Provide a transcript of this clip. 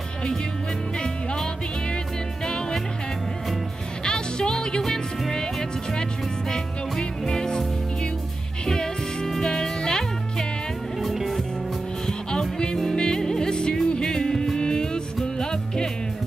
You and me, all the years and knowing her. I'll show you in spring, it's a treacherous thing. We miss you, hiss the love kiss. Oh, we miss you, hiss the love kiss.